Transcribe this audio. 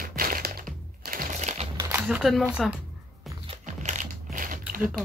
C'est certainement ça. Je pense.